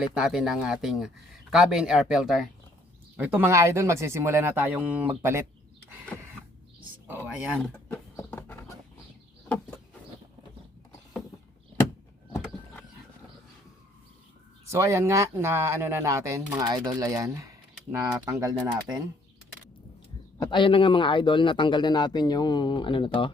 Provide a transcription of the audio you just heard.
Palit natin ng ating cabin air filter. Ito mga idol, magsisimula na tayong magpalit. So ayan. So ayan nga, na ano na natin mga idol, ayan, natanggal na natin. At ayan na nga mga idol, natanggal na natin yung ano na to.